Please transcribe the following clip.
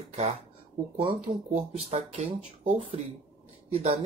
O quanto um corpo está quente ou frio e da